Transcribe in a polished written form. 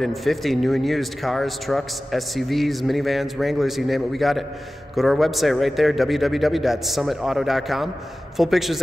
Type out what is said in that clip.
50 new and used cars, trucks, SUVs, minivans, Wranglers, you name it, we got it. Go to our website right there, www.summitauto.com. Full pictures